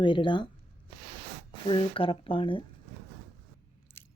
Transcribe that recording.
പേരിടാം. Full കറുപ്പാണ്.